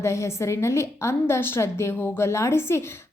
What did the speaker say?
ಹೆಸರಿನಲ್ಲಿ ಅಂಧ ಶ್ರದ್ಧೆ ಹೋಗಲಾಡಿಸಿ.